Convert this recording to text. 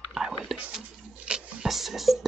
I would assist.